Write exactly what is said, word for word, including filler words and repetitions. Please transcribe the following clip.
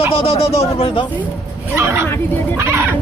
দাও দাও দাও দাও, উপর দাও। মাটি দিয়ে দিয়ে।